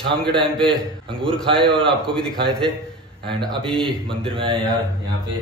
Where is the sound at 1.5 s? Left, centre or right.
Centre.